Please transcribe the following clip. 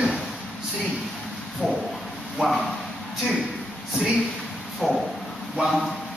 3, 4, 1, 2, 3, 4, 1.